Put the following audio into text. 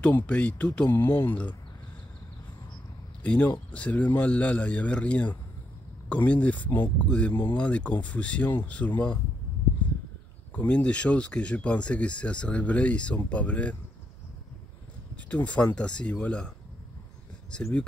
Un pays, tout un monde. Et non, c'est vraiment là, il n'y avait rien. Combien de moments de confusion, sûrement. Combien de choses que je pensais que ça serait vrai, ils sont pas vrais. C'est une fantaisie, voilà. C'est le but.